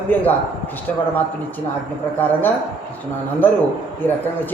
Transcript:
భవ్యంగా కృష్ణ పరమాత్మనిచ్చిన ఆజ్ఞ ప్రకారంగా ఇస్తున్నాను. అందరూ ఈ రకంగా.